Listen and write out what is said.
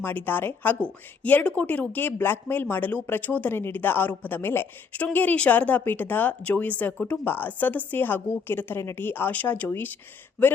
ಮಾಡಿದ್ದಾರೆ ಹಾಗೂ 2 ಕೋಟಿ ರುಗೆ ಬ್ಲಾಕ್ಮೇಲ್ ಮಾಡಲು ಪ್ರಚೋದನೆ ನೀಡಿದ ಆರೋಪದ ಮೇಲೆ ಶೃಂಗೇರಿ ಶಾರದಾ ಪೀಠದ ಜೋಯಿಸ್ ಕುಟುಂಬ ಸದಸ್ಯೆ ಹಾಗೂ ಕಿರುತೆರೆ ನಟಿ ಆಶಾ ಜೋಯಿಸ್.